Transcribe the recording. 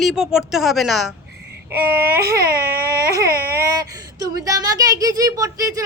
ক্লিপও পড়তে হবে না। তুমি তো আমাকে কিছুই পড়তে দিচ্ছ।